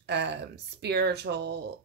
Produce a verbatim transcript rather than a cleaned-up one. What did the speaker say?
um, spiritual